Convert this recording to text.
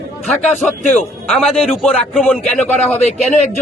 থাকা সত্ত্বেও আমাদের উপর আক্রমণ কেন করা হবে? কেন একজন